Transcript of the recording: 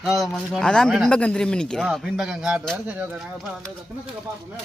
கௌதம் வந்து அதான் பின்பக்கம் திரும்பி நிற்கிறேன். பின்பக்கம் காட்டுறாரு. சரி, ஓகே, நாங்கள் இப்போ வந்து துணக்கை பார்ப்போமே.